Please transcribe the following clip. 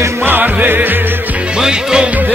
Mare, măi, domn.